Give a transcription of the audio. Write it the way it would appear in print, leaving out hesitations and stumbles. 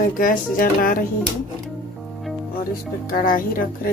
मैं गैस जला रही हूँ और इस पर कढ़ाई रख रही।